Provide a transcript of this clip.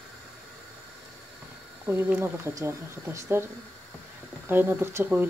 Koyuluğuna bakacağız arkadaşlar. Kaynadıkça koyu.